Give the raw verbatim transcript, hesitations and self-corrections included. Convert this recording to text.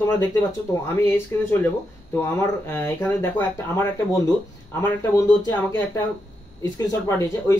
তোমরা দেখতে পাচ্ছ। তো আমি এই স্ক্রিনে চলে যাবো। তো আমার এখানে দেখো একটা আমার একটা বন্ধু আমার একটা বন্ধু হচ্ছে আমাকে একটা স্ক্রিনশট পাঠিয়েছে। ওই।